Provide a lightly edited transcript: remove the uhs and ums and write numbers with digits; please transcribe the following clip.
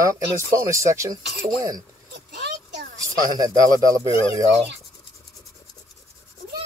In this bonus section to win. Let's find that dollar dollar bill, y'all.